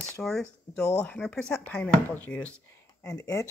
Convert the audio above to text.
Store's Dole 100% pineapple juice, and it